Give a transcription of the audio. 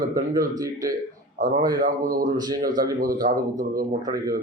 பெண்கள் தீட்டு, அதனால் ஏதாவது ஒரு விஷயங்கள் தள்ளி போகுது, காது குத்துறது, மொட்டடிக்கிறது.